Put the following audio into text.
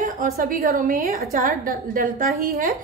और सभी घरों में ये अचार डलता ही है।